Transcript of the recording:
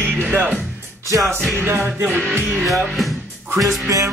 Beat it up. John Cena, then we beat it up. Crispin.